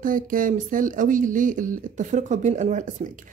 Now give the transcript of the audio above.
كمثال قوي للتفرقه بين أنواع الأسماك.